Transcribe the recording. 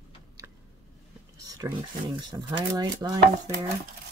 Strengthening some highlight lines there.